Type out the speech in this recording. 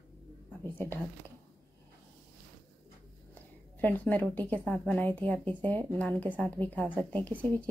अब इसे ढक के फ्रेंड्स मैं रोटी के साथ बनाई थी, आप इसे नान के साथ भी खा सकते हैं, किसी भी चीज़।